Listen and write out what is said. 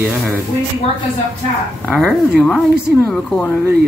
Yeah, I heard you. We need workers up top. I heard you, man. You see me recording a video.